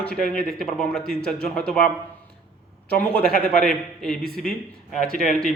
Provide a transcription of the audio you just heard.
চিটাগাংয়ে দেখতে পারবো আমরা 3-4 জন, হয়তো বা চমকও দেখাতে পারে এই বিসিবি চিটাগাং টিম।